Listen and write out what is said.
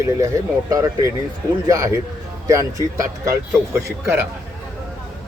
केलेले आहे. Motor training school ज्या आहेत त्यांची तात्काळ चौकशी करा.